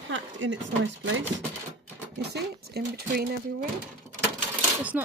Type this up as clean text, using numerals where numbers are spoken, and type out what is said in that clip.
Packed in its nice place. You see, it's in between everywhere. It's not.